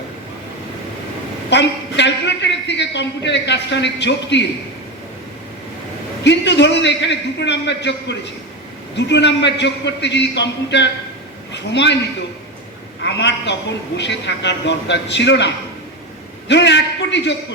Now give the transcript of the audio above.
ক্যালকুলেটরের থেকে কম্পিউটারের কাজটা অনেক জটিল। কিন্তু ধরুন এখানে দুটো নাম্বার যোগ করেছি, দুটো নাম্বার যোগ করতে যদি কম্পিউটার সময় নিত, আমার তখন বসে থাকার দরকার ছিল না। ধরুন 1 কোটি যোগ।